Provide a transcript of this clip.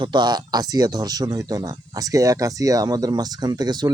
শত আসিয়া ধর্ষণ হইতো না। আজকে এক আসিয়া আমাদের মাঝখান থেকে চলে।